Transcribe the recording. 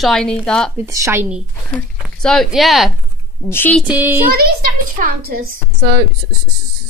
Shiny that. With shiny. So yeah. Cheaty. So are these damage counters? So.